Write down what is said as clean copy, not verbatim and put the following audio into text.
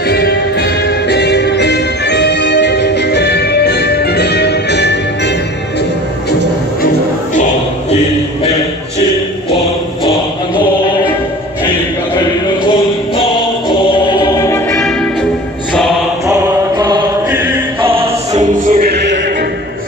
사나이 가슴 속에.